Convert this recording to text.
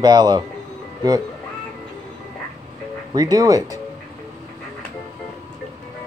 Ballo. Do it. Redo it.